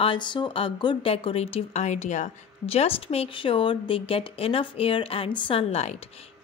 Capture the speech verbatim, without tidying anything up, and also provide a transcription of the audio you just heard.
Also a good decorative idea. Just make sure they get enough air and sunlight.